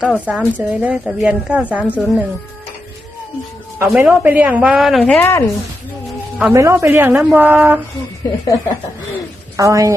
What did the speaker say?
93เฉยเลยทะเบียน 9301 เอาไมโลไปเลี้ยงบ่น้องแทน เอาไมโลไปเลี้ยงน้ำบ่ เอาให้